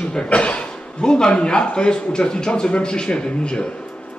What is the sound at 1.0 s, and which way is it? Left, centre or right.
A man's voice, centre.